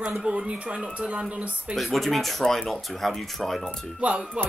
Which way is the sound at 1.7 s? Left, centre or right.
Centre.